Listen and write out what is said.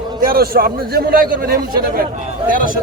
1300। আপনি যেমন আয় করবেন এমন সেটা 1300।